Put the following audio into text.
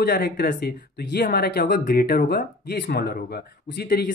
जा रहा है एक तरह से, तो ये हमारा क्या होगा, ग्रेटर होगा, ये स्मॉलर होगा। उसी तरीके।